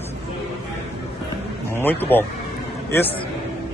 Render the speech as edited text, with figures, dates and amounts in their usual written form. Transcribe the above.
Muito bom. Esse.